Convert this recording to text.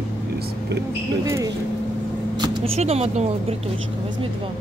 Есть 5, Ну, бери. Ну что нам одного бриточка? Возьми два.